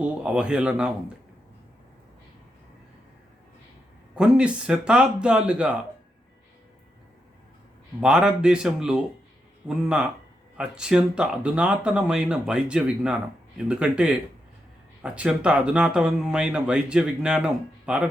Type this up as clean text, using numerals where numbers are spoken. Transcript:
అవహేళన ఉంది. కొన్ని శతాబ్దాలుగా భారతదేశంలో ఉన్న అత్యంత అధునాతనమైన వైద్య విజ్ఞానం, ఎందుకంటే అత్యంత అధునాతనమైన వైద్య విజ్ఞానం.